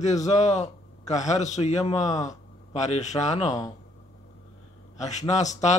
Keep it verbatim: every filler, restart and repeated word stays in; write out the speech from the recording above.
دې زه که هر څو یمه پریشان، اشنا ستا.